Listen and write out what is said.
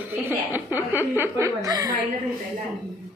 माईला भेटायला आली.